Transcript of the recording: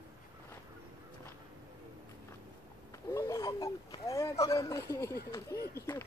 Alright, Kenny.